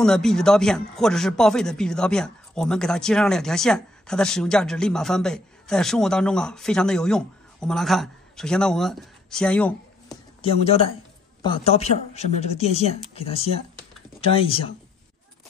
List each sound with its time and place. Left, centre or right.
0.0 s speech: centre
10.4 s speech: centre